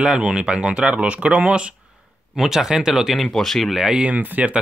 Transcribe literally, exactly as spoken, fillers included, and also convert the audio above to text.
El álbum y para encontrar los cromos, mucha gente lo tiene imposible. Hay en ciertas